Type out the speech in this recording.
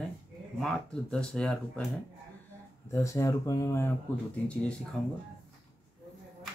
मात्र 10,000 रुपये है। 10,000 रुपये में मैं आपको 2-3 चीज़ें सिखाऊंगा।